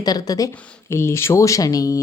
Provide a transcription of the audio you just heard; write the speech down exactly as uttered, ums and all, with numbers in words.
ತರುತ್ತದೆ. ಇಲ್ಲಿ ಶೋಷಣೆ.